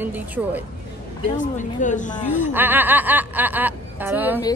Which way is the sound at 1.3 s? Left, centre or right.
Left.